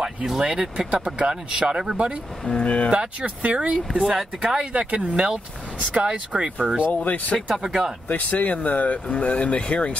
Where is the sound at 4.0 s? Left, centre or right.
Centre.